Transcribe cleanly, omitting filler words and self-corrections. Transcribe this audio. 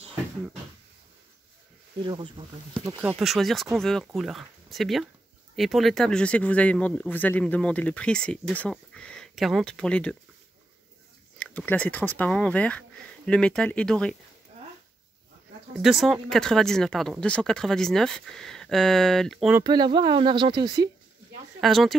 Et le rouge bordeaux. Donc on peut choisir ce qu'on veut en couleur. C'est bien. Et pour les tables, je sais que vous allez me demander le prix, c'est 240 pour les deux. Donc là, c'est transparent en verre. Le métal est doré. 299, pardon. 299. On peut l'avoir en argenté aussi? Argenté.